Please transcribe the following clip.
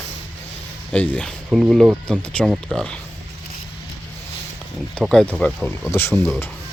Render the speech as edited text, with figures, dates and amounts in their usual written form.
এই যে ফুলগুলো অত্যন্ত চমৎকার, থোকায় থোকায় ফুল, কত সুন্দর।